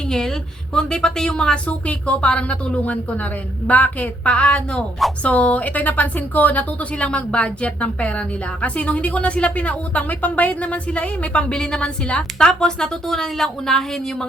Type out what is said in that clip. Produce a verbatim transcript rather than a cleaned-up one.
Kundi pati yung mga suki ko, parang natulungan ko na rin. Bakit? Paano? So, ito yung napansin ko, natuto silang mag-budget ng pera nila. Kasi nung hindi ko na sila pinautang, may pambayad naman sila eh, may pambili naman sila. Tapos, natutunan nilang unahin yung mga